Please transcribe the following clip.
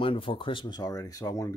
Mine before Christmas already, so I wanted to